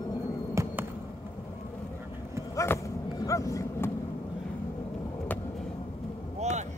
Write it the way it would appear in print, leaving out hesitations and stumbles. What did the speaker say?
One.